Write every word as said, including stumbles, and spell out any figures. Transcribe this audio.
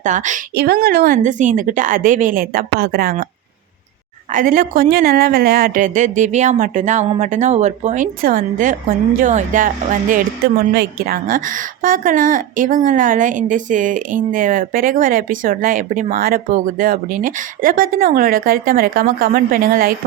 இவங்களும் வந்து சேர்ந்துக்கிட்டு அதே வேலையை தான் பார்க்குறாங்க. அதில் கொஞ்சம் நல்லா விளையாடுறது திவ்யா மட்டும்தான். அவங்க மட்டும்தான் ஒவ்வொரு பாயிண்ட்ஸை வந்து கொஞ்சம் இதாக வந்து எடுத்து முன் வைக்கிறாங்க. பார்க்கலாம் இவங்களால் இந்த சி இந்த பிறகு வர எபிசோட்லாம் எப்படி மாறப்போகுது அப்படின்னு. இதை பற்றின உங்களோட கருத்தை மறக்காமல் கமெண்ட் பண்ணுங்கள், லைக்.